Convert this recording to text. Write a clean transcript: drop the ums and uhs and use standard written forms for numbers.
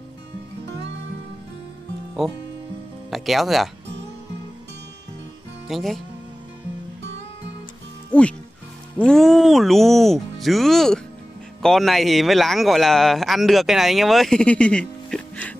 Ô, lại kéo thôi à? Nhanh thế. Ui, lù, dữ. Con này thì mới láng gọi là ăn được cái này anh em ơi.